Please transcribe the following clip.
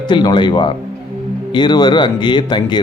நுழைவார். இருவரும் அங்கேயே தங்கி.